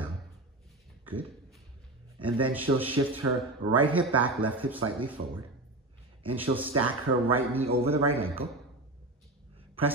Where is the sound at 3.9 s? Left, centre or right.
Centre.